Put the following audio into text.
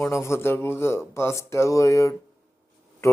ഗുണഭോക്താക്കൾക്ക് ഫാസ്ടാഗ് വഴിയോ.